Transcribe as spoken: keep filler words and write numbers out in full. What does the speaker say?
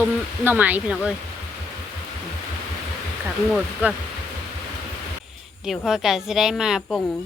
ต้มหน่อไม้พี่น้องเอ้ย ขากหมดก็ เดี๋ยวค่อยกันจะได้มาปรุง